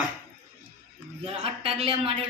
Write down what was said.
ಅಟ್ಟಾಗ್ಲೇ ಮಾಡಿ.